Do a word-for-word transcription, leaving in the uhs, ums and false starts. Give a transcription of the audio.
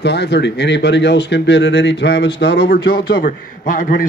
five thirty. Anybody else can bid at any time. It's not over till it's over. five twenty.